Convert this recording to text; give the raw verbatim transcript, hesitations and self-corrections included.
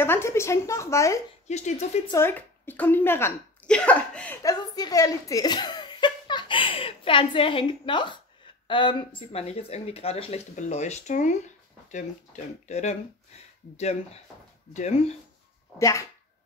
Der Wandteppich hängt noch, weil hier steht so viel Zeug, ich komme nicht mehr ran. Ja, das ist die Realität. Fernseher hängt noch. Ähm, sieht man nicht, ist irgendwie gerade schlechte Beleuchtung. Dim, dim, dim, dim, dim. Da.